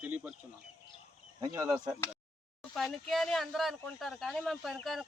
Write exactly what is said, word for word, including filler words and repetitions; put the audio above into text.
తెలియపరుచున్నాను. ధన్యవాదాలు సార్. పనికి అని అందరూ అనుకుంటారు, కానీ మనం పనికి.